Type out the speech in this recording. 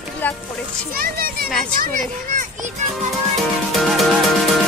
Black পরেছি match করে।